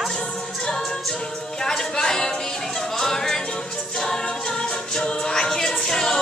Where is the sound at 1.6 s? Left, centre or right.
Centre.